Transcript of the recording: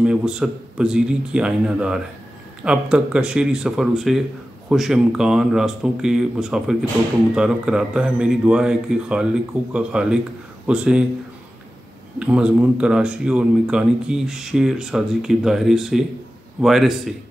में वुसअत पज़ीरी की आईनादार है। अब तक का शेरी सफ़र उसे खुश इम्कान रास्तों के मुसाफिर के तौर पर मुतारफ़ कराता है। मेरी दुआ है कि खालिकों का खालिक उसे मज़मून तराशी और मैकानिकी शेर साज़ी के दायरे से वायरस से।